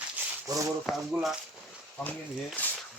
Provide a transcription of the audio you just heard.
বড় বড় কাজগুলা সঙ্গে নিয়ে।